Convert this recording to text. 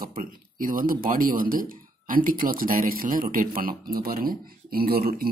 Couple. இது வந்து பாடியை வந்து ஆன்டி கிளாக்ஸ் டைரெக்ஷனில் ரொட்டேட் பண்ணும். இங்கே பாருங்கள், இங்கே.